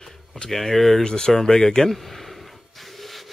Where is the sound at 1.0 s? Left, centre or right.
Left.